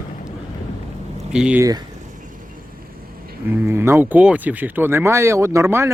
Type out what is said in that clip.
І науковців, чи хто немає, от нормально.